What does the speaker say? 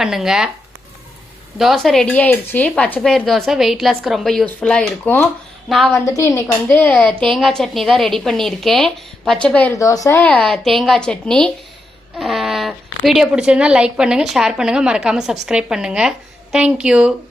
பண்ணுங்கள். தோசை ரெடி ஆயிடுச்சு. பச்சைப்பயிர் தோசை வெயிட் லாஸ்க்கு ரொம்ப யூஸ்ஃபுல்லாக இருக்கும். நான் வந்துட்டு இன்றைக்கி வந்து தேங்காய் சட்னி தான் ரெடி பண்ணியிருக்கேன். பச்சைப்பயிறு தோசை, தேங்காய் சட்னி. வீடியோ பிடிச்சிருந்தா லைக் பண்ணுங்கள், ஷேர் பண்ணுங்கள், மறக்காமல் சப்ஸ்கிரைப் பண்ணுங்கள். Thank you.